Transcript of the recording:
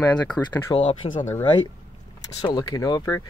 Commands and cruise control options on the right. So looking over,